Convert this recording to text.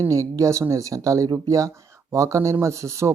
1147 રૂપિયા, વાંકાનેરમાં 600.